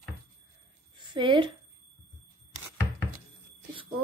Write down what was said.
फिर इसको।